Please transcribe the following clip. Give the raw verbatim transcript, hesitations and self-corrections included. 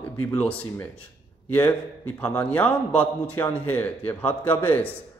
Բիբլոսի մեջ։ Եւ լիբանանյան պատմության հետ եւ հատկապես։